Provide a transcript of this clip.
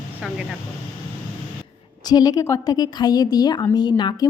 সঙ্গে থাকো। ছেলেকে কর্তাকে খাইয়ে দিয়ে আমি নাকে।